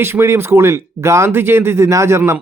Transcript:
English medium സ്കൂളിൽ ഗാന്ധി ജയന്തി ദിനാചരണം.